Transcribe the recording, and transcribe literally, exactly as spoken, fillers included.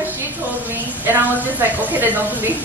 She told me, and I was just like, okay, then don't believe.